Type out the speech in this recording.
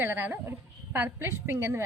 കളറാണ്, ഒരു purplish pink എന്ന്.